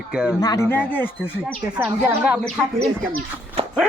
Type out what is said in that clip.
নাড়ি না গে আসতেছে, আমি গেলাম গা, আপনি থাকেন।